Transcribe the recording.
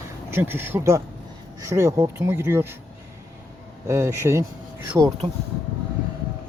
Çünkü şurada şuraya hortumu giriyor. Şeyin şu hortum.